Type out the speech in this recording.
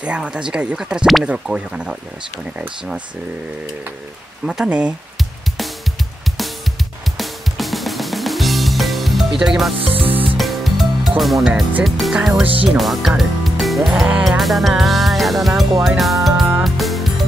ではまた次回、よかったらチャンネル登録、高評価などよろしくお願いします。またね。いただきます。これもうね、絶対美味しいのわかる。やだなー、やだなー、怖いなー。